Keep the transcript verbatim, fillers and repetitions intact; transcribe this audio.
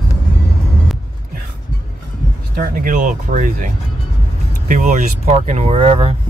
Starting to get a little crazy. People are just parking wherever.